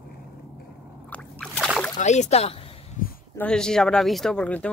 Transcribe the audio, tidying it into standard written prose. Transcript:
Ahí está. No sé si se habrá visto porque lo tengo.